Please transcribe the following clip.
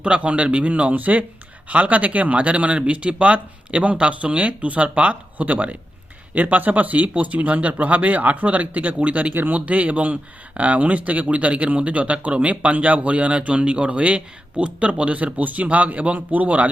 উত্তরাখণ্ডের বিভিন্ন অংশে হালকা থেকে মাঝারি মানের বৃষ্টিপাত এবং তার সঙ্গে তুষারপাত হতে পারে। এর পাশাপাশি পশ্চিমী ঝঞ্ঝার প্রভাবে 18 তারিখ থেকে 20 তারিখের মধ্যে এবং 19 থেকে 20 তারিখের মধ্যে যথাক্রমে পাঞ্জাব, হরিয়ানা, চণ্ডীগড় হয়ে উত্তরপ্রদেশের পশ্চিম ভাগ এবং পূর্ব।